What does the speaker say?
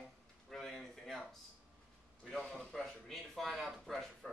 really anything else. We don't know the pressure. We need to find out the pressure first.